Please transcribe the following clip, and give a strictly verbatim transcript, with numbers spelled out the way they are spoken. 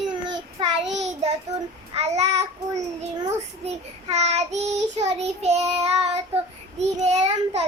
ফারিদাতুন আলা কুল্লি মুসলিম। হাদিস শরীফের অর্থ, দ্বীনের।